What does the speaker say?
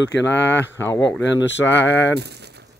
Luke and I walk down the side.